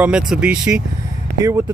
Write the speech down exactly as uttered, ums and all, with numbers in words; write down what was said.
Mitsubishi here with the